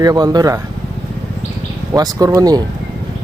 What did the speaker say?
প্রিয় বন্ধুরা, ওয়াজ করবো নি।